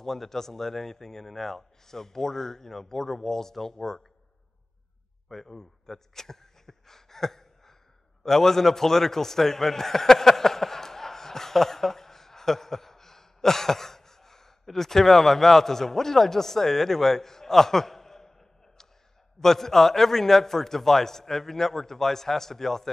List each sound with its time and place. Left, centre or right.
0.0 s a man's voice: centre
5.3 s a man's voice: centre
19.4 s a man's voice: centre